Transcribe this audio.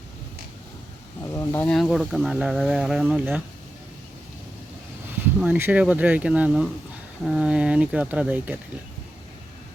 അതുകൊണ്ടാണ് ഞാൻ കൊടുക്കുന്നത്, അല്ലാതെ വേറെ ഒന്നുമില്ല. മനുഷ്യരെ ഉപദ്രവിക്കുന്നതൊന്നും എനിക്കും അത്ര ദഹിക്കത്തില്ല.